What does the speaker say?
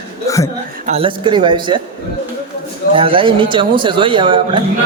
આ લશ્કરી વાઈફ છે. ત્યાં જઈ નીચે શું છે જોઈએ હવે આપણે.